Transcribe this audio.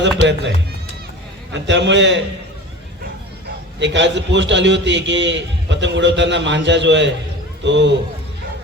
प्रयत्न आहे. आणि त्यामुळे एक आज पोस्ट आली होती की पतंग उडवताना मांजा जो आहे तो.